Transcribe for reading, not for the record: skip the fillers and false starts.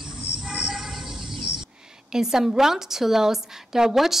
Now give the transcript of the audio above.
In some round Tulos, there are watch